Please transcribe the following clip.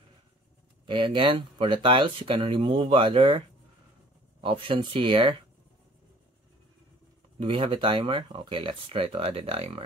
Okay, again, for the tiles, you can remove other options here. Do we have a timer? Okay, let's try to add a timer.